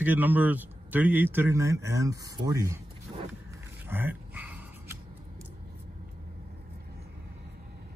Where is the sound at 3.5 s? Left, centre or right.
Centre.